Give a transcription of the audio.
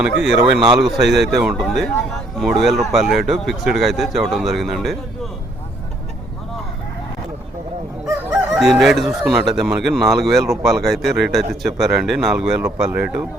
మనకి 24 సైజ్ అయితే ఉంటుంది. 3000 రూపాయల రేటు ఫిక్స్డ్గా అయితే చెప్పడం జరిగిందండి. దీని రేటు చూసుకున్నట్టయితే మనకి 4000 రూపాయలకైతే రేట్ అయితే చెప్పారండి. 4000 రూపాయల రేటు.